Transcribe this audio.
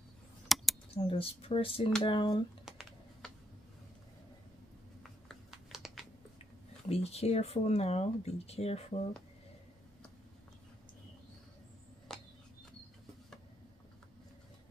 I'm just pressing down. Be careful now, be careful.